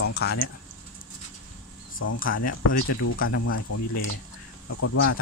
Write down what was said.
องขาเนี้ย สองขาเนี้ยเพื่อที่จะดูการทำงานของรีเลย์ปรากฏว่า